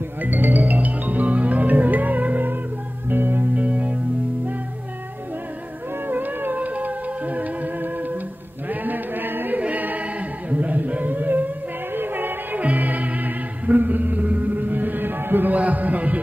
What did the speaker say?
For the last note.